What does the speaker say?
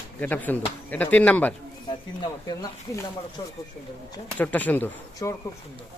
Getup সুন্দর। এটা 3 number. হ্যাঁ, 3 নাম্বার, 3 নাম্বার চোর খুব সুন্দর, বুঝছেন? চোরটা সুন্দর। চোর খুব সুন্দর।